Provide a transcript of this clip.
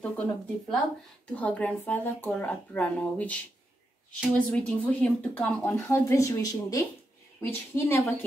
Token of deep love to her grandfather, Koro Apirana, which she was waiting for him to come on her graduation day, which he never came.